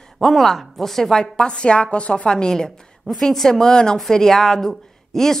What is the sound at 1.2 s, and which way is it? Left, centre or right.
A woman's voice, left.